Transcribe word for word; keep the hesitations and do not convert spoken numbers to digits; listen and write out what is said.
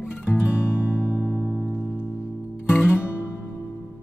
(no speech)